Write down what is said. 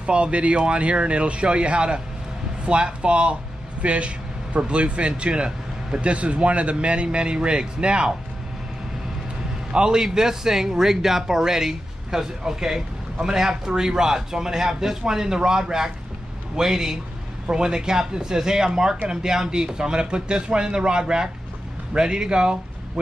Fall video on here, and it'll show you how to flatfall fish for bluefin tuna. But this is one of the many, many rigs. Now, I'll leave this thing rigged up already because, okay, I'm gonna have three rods. So I'm gonna have this one in the rod rack waiting for when the captain says, hey, I'm marking them down deep. So I'm gonna put this one in the rod rack, ready to go.